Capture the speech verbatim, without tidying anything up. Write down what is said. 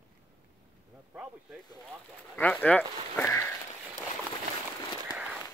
And that's probably safe to walk on. Uh, yeah.